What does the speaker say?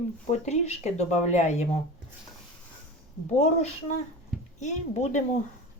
Потрішки додаємо борошна і будемо.